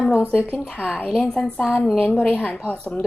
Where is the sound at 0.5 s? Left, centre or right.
Left.